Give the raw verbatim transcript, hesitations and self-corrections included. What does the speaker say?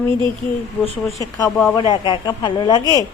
আমি দেখি বসে বসে খাবো, আবার একা একা ভালো লাগে।